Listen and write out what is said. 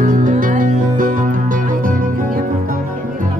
(no speech)